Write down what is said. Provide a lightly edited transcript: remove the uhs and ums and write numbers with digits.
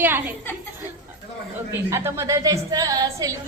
आहे. ओके, आता mother day celebration.